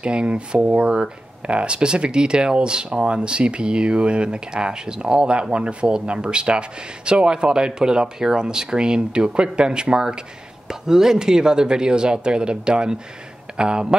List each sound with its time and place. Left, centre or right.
0.0 s speech: right